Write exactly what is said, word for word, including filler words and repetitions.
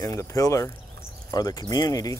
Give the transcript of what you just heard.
In the pillar or the community.